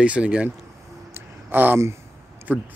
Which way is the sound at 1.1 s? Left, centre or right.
Right.